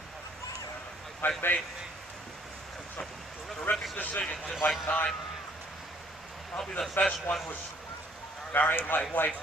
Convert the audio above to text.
I've made some terrific decisions in my time. Probably the best one was marrying my wife,